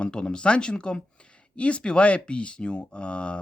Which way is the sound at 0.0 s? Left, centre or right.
Centre.